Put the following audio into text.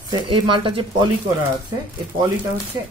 তো এই মালটা যে পলি করা আছে, এই পলিটা হচ্ছে